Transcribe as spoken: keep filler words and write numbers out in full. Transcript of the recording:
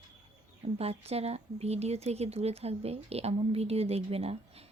বাচ্চারা ভিডিও থেকে দূরে থাকবে, এমন ভিডিও দেখবে না।